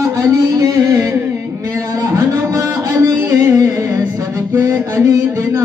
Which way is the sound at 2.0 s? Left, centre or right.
Right.